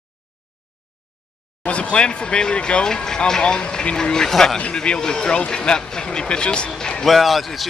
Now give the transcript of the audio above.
Was the plan for Bailey to go? I mean, we were expecting him to be able to throw that many pitches. Well, it's